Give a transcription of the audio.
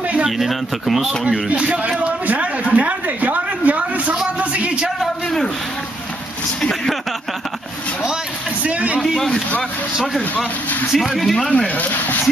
Yenilen takımın son görüntüsü. Nerede? Nerede? Yarın sabah nasıl geçer ben bilmiyorum. Vay, bakın. Siz bunlar ne ya?